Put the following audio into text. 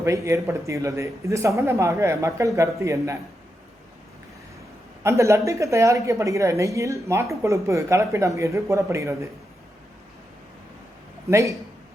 ஏற்படுத்தியுள்ளது. இது சம்பந்தமாக மக்கள் கருத்து என்ன? அந்த லட்டுக்கு தயாரிக்கப்படுகிற நெய்யில் மாட்டுக் கொழுப்பு கலப்பிடம் என்று கூறப்படுகிறது. நெய்.